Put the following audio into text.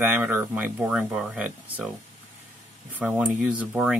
Diameter of my boring bar head. So if I want to use the boring